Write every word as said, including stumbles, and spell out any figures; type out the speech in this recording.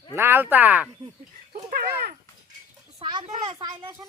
না আলতা।